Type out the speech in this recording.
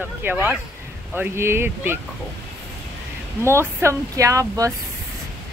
की आवाज़। और ये देखो मौसम क्या बस।